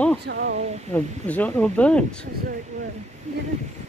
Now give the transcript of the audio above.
All As though it were burnt. As though it were, yeah.